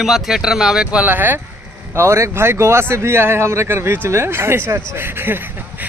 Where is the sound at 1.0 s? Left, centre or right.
Right.